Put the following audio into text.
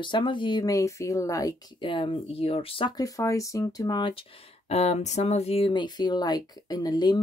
Some of you may feel like you're sacrificing too much. Some of you may feel like in a limbo.